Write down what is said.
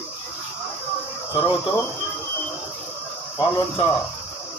చొరవతో పాల్వంచ.